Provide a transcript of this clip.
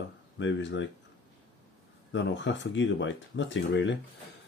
Maybe it's like, I don't know, half a gigabyte, nothing really.